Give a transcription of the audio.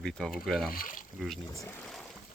Robi to w ogóle nam różnicy.